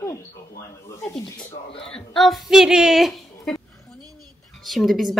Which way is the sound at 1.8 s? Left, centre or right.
Centre.